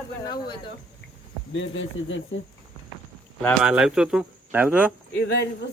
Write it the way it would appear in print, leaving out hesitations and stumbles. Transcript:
બનાવવું હોય તો. બે પેસેન્જર છે. લાવ, આ લાવતો તું લાવતો. એ ભાઈ.